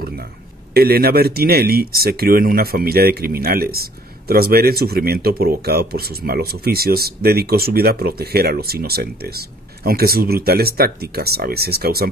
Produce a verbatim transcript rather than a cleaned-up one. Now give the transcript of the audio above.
Elena Bertinelli se crió en una familia de criminales. Tras ver el sufrimiento provocado por sus malos oficios, dedicó su vida a proteger a los inocentes. Aunque sus brutales tácticas a veces causan